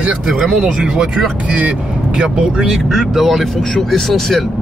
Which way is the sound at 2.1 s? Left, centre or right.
Right.